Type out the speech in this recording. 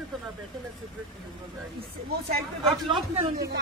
तो ना बैठे, मैं सिगरेट पीऊंगा गाड़ी। वो साइड पे बैठी।